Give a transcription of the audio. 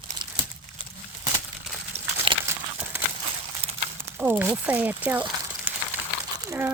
โอ้ แฝดเจ้า